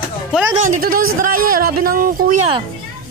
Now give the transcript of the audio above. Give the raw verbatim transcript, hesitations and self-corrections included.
Wala doon, dito daw sa dryer, sabi ng kuya.